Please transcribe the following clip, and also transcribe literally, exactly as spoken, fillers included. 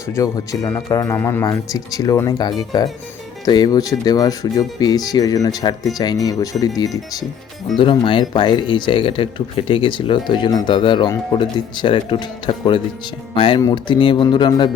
সুযোগ হচ্ছিল না, কারণ আমার মানসিক ছিল অনেক আগেকার। তো এবছর দেওয়ার সুযোগ পেয়েছি, ওই জন্য ছাড়তে চাইনি, এবছরই দিয়ে দিচ্ছি। বন্ধুরা, মায়ের পায়ের এই জায়গাটা একটু ফেটে গেছিলো, তো ওই জন্য দাদা রং করে দিচ্ছে আর একটু ঠিকঠাক করে দিচ্ছে। মায়ের মূর্তি নিয়ে বন্ধুরা আমরা।